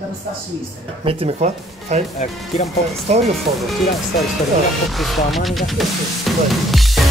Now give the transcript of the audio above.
Da postare su Instagram. Mettimi qua, fai. Tira un po'. Story o foto? Tira, story, tira un po' più sulla manica. Vai.